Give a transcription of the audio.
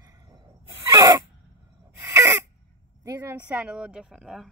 These ones sound a little different though.